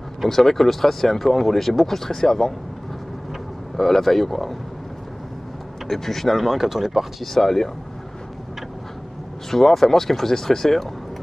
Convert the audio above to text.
Donc c'est vrai que le stress s'est un peu envolé. J'ai beaucoup stressé avant, la veille quoi. Et puis finalement, quand on est parti, ça allait. Souvent, enfin moi, ce qui me faisait stresser,